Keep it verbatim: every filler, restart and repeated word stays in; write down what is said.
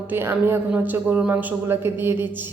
আমি এখন হচ্ছে গরুর মাংসগুলোকে দিয়ে দিচ্ছি।